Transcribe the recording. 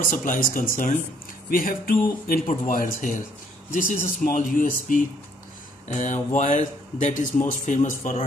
Supply is concerned, we have two input wires here. This is a small USB wire that is most famous for.